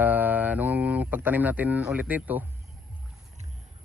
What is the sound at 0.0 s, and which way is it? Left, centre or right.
Mantra, centre.